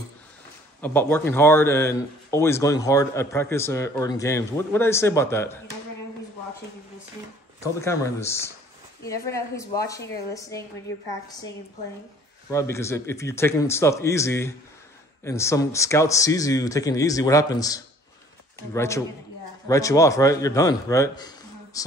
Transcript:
About working hard and always going hard at practice or in games. What did I say about that? You never know who's watching and listening. Tell the camera this. You never know who's watching or listening when you're practicing and playing. Right, because if you're taking stuff easy and some scout sees you taking it easy, what happens? Write you off, right? You're done, right? Mm-hmm.